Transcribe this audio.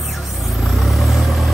(no speech)